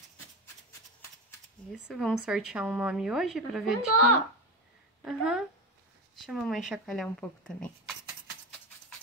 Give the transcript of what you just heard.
Isso, vamos sortear um nome hoje pra ver de quem. Aham. Deixa a mamãe chacoalhar um pouco também.